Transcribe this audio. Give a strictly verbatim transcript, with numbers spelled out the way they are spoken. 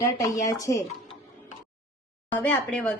તૈયાર છે. હવે આપણે.